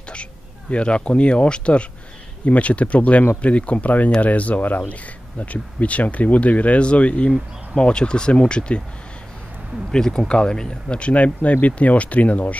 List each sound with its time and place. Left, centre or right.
0.1 s speech: left
9.8 s speech: centre; by 12.5 s left